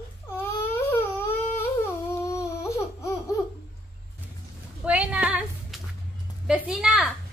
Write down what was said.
Buenas. Vecina.